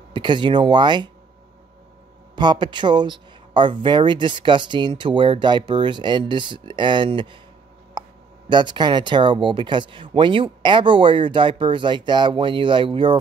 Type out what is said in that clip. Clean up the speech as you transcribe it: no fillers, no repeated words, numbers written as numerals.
Because you know why? Paw Patrols are very disgusting to wear diapers, and that's kind of terrible, because when you ever wear your diapers like that, when you like you're